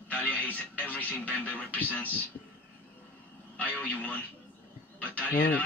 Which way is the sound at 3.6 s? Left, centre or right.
Left.